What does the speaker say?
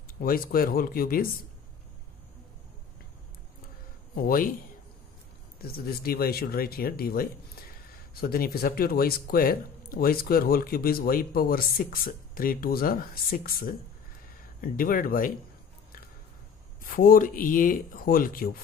Y square whole cube is y, this dy I should write here, dy. So then if you substitute y square, y square whole cube is y power 6, 3 2s are 6, divided by 4a whole cube.